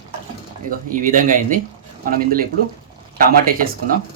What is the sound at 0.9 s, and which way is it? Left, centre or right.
Speech, right.